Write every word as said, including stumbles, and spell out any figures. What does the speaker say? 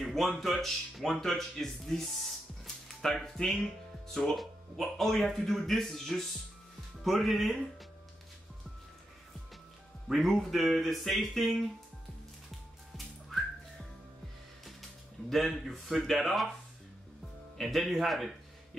One touch, one touch is this type of thing. So what all you have to do with this is just put it in, remove the, the safe thing, and then you flip that off, and then you have it.